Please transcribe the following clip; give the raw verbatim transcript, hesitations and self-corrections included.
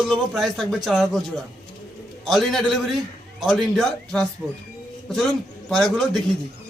দেবো, প্রাইস থাকবে চার হাজার করে জোড়া, all India delivery, all India transport. তো চলুন, পায়রাগুলো দেখিয়ে দিই।